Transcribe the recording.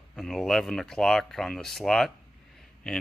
An 11 o'clock on the slot. And